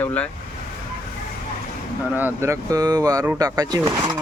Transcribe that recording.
ठेवलाय आणि अद्रक वारू टाकायची होती.